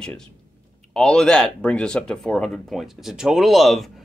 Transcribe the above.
All of that brings us up to 400 points. It's a total of